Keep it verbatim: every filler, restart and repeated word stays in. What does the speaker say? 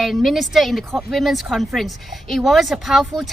And minister in the Women's Conference. It was a powerful